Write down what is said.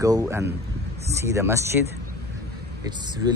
Go and see the masjid. It's really